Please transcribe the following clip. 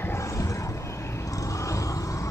(no speech)